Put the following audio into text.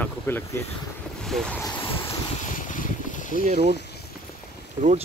आंखों पे लगती है। तो ये रोड।